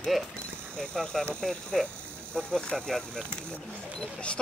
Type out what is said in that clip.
で、関西の平地でぼちぼち咲き始めるというところです。